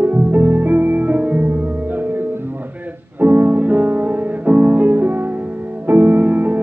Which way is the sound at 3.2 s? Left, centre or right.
Right.